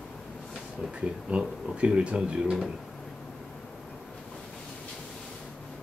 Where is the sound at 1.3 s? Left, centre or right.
Right.